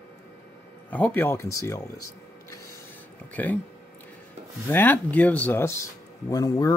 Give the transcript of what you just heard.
I hope you all can see all this. Okay. That gives us, when we're